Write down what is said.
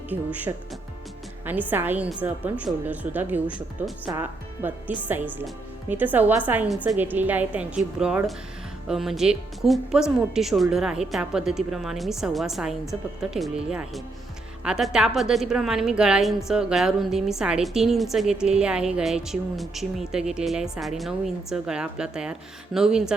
घेऊ शकता आणि 6 इंच आपण शोल्डरसुद्धा घेऊ शकतो 6-32 साईजला. मी तर 6.25 इंच घेतलेली आहे. त्यांची ब्रॉड म्हणजे खूपच मोठी शोल्डर आहे, त्या पद्धतीप्रमाणे मी 6.25 इंच फक्त ठेवलेली आहे. आता त्या पद्धतीप्रमाणे मी गळा रुंदी मी 3.5 इंच घेतलेली आहे. गळ्याची उंची मी इथं घेतलेली आहे 9.5 इंच. गळा आपला तयार 9 इंच.